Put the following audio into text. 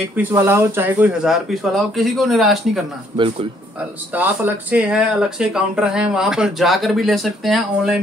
एक पीस वाला हो चाहे कोई 1000 पीस वाला हो, किसी को निराश नहीं करना। बिल्कुल। स्टाफ अलग से है, अलग से काउंटर है, वहां पर जाकर भी ले सकते हैं, ऑनलाइन।